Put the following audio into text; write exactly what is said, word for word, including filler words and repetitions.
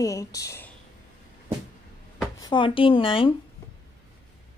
Eight forty nine.